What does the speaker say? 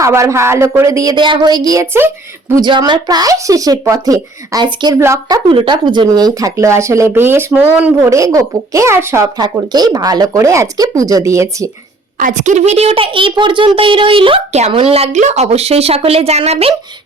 আবার ভালো করে দিয়ে দেয়া হয়ে গিয়েছে। পুজো আমার প্রায় শেষের পথে। আজকের ব্লগটা পুরোটা পুজো নিয়েই থাকলো। আসলে বেশ মন ভরে গোপুকে আর সব ঠাকুরকেই ভালো করে আজকে পুজো দিয়েছি। আজকের ভিডিওটা এই পর্যন্তই রইলো। কেমন লাগলো অবশ্যই সকলে জানাবেন।